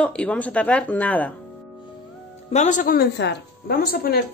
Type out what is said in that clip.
Y vamos a tardar nada. Vamos a comenzar. Vamos a poner